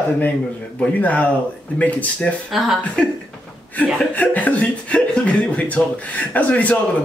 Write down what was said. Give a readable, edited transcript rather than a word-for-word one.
The name of it, but you know how they make it stiff? Uh-huh. Yeah. That's what he's talking. That's what he's talking.